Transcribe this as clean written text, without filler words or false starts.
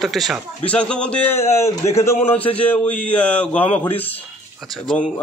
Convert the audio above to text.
একটি সাপ। বিষাক্ত বলতে দেখে তো মনে হচ্ছে যে ওই গহামা খরিস। আচ্ছা। এবং